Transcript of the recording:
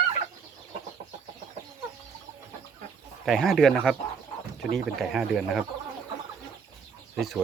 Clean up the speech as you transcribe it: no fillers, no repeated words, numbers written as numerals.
ไก่5 เดือนนะครับ ชุดนี้เป็นไก่5 เดือนนะครับ สวย